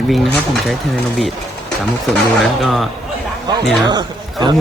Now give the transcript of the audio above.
วิงนะครับผมใช้เทเลโนบี 360 ดูนะก็ เนี่ยครับเขา